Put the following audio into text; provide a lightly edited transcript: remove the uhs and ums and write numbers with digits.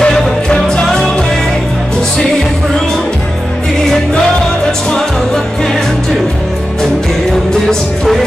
Whatever comes our way, we'll see it through. You know that's what our love can do. And in this